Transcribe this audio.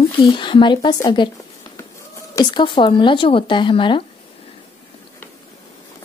कि हमारे पास अगर इसका फॉर्मूला जो होता है हमारा।